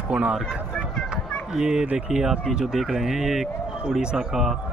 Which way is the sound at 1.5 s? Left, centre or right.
Centre.